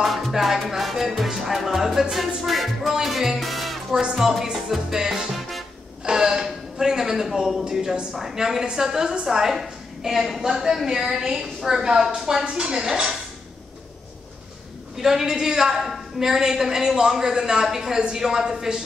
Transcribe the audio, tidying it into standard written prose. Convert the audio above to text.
Bag method, which I love. But since we're only doing 4 small pieces of fish, putting them in the bowl will do just fine. Now I'm going to set those aside and let them marinate for about 20 minutes. You don't need to do that, marinate them any longer than that, because you don't want the fish